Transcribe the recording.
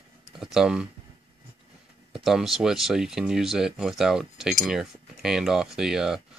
A thumb switch, so you can use it without taking your hand off the